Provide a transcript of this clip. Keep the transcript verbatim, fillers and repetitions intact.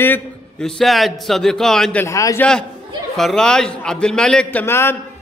يساعد صديقه عند الحاجة. فراج عبد الملك، تمام.